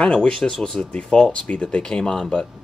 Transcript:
Kind of wish this was the default speed that they came on, but